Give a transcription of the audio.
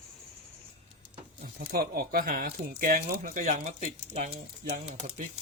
พอถอดออกก็หาถุงแกงเนาะแล้วก็ยางพลาสติกยางหนังสติ๊ก